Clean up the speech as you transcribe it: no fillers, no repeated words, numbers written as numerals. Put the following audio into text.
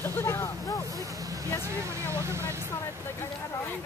No, like yesterday morning I woke up and I just thought I had a.